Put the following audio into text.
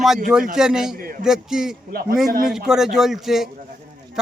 আমার জ্বলছে নেই, দেখছি মিজমিজ করে জ্বলছে।